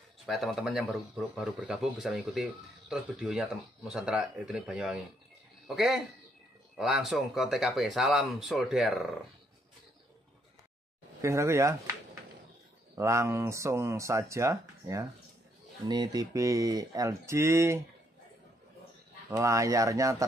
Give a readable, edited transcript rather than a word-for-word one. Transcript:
Supaya teman-teman yang baru bergabung bisa mengikuti terus videonya Nusantara Elektronik Banyuwangi. Oke, langsung ke TKP. Salam solder. Oke, saudaraku ya, langsung saja ya. Ini TV LG, layarnya.